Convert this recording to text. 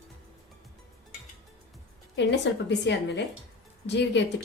ಎಣ್ಣೆ ಸ್ವಲ್ಪ ಬಿಸಿ ಆದಮೇಲೆ ಜೀರಿಗೆ.